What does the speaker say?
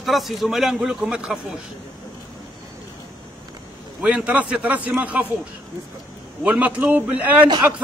ترصي زملاء نقول لكم ما تخافوش، وين ترصي ترصي ما نخافوش. والمطلوب الآن أكثر.